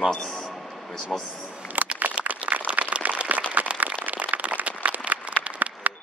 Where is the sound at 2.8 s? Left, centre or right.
Right.